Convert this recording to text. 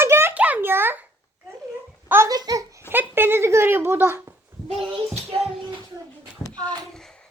Görkem ya. Görüyor. Arkadaşlar hep beni de görüyor burada. Beni hiç görmüyor çocuk. Abi.